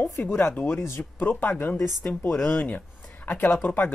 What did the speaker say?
Configuradores de propaganda extemporânea. Aquela propaganda.